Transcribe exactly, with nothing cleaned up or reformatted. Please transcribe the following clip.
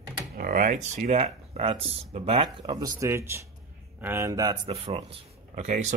All right, see that? That's the back of the stitch and that's the front. Okay, so.